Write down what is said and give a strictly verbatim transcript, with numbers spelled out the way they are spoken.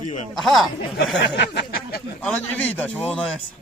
Aha! Ale nie widać, bo ona jest.